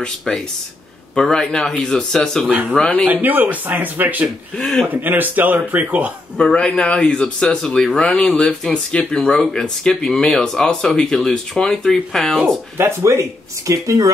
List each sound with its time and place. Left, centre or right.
1.1 s speech: centre
3.1 s speech: right
4.6 s speech: centre
4.8 s speech: right
6.3 s speech: centre
12.7 s speech: right
13.7 s speech: right